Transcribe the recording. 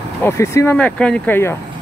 Oficina mecânica aí, ó.